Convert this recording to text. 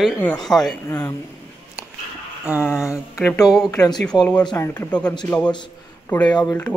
Hi, cryptocurrency followers and cryptocurrency lovers. Today I will